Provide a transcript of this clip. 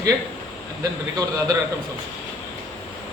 And then recover the other items also.